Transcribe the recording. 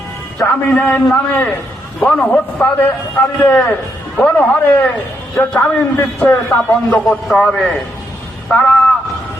জামিনের নামে গণহত্যাকারীদের গণহারে যে জামিন দিচ্ছে তা বন্ধ করতে হবে। তারা।